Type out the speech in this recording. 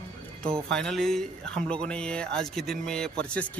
तो फाइनली हम लोगों ने ये आज के दिन में ये परचेस किया।